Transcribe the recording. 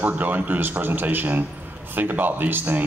We're going through this presentation, think about these things.